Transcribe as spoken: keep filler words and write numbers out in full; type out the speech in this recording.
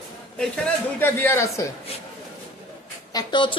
এইখানে দুইটা গিয়ার আছে, একটা হচ্ছে।